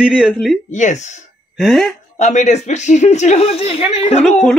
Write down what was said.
Seriously? Yes. হ্যাঁ, আমি এটা এক্সপেক্ট ছিলাম না যে এখানে খোলো খোলো।